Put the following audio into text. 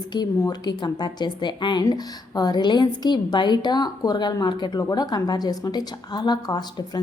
మోర్కి compare చేస్తే. And రిలయన్స్కి బయట కూరగాయల మార్కెట్లో కూడా కంపేర్ చేసుకుంటే చాలా కాస్ట్ డిఫరెన్స్.